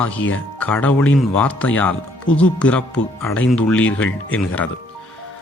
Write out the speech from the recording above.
ஆகிய கடவுளின் வார்த்தையால் புது பிறப்பு அடைந்துள்ளீர்கள் என்கிறது.